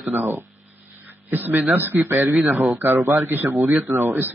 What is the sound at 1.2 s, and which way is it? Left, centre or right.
Speech, right.